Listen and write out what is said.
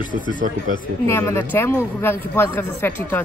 Što si svaku pesmu Nema na čemu, veliki pozdrav za sve čitaoce.